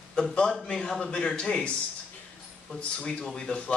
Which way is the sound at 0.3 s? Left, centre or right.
Centre.